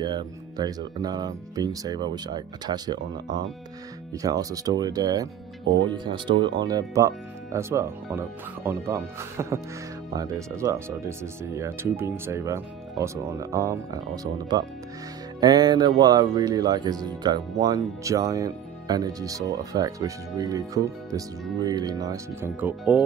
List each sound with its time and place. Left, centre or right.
0.0 s speech: centre
4.1 s speech: centre